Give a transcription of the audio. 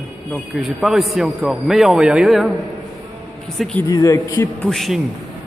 Donc j'ai pas réussi encore. Mais on va y arriver, hein. Qui c'est qui disait keep pushing?